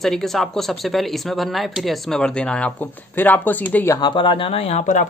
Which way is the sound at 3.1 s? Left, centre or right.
Left.